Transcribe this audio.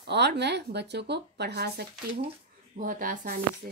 और मैं बच्चों को पढ़ा सकती हूँ बहुत आसानी से।